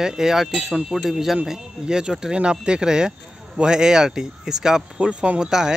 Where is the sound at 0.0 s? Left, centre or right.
Centre.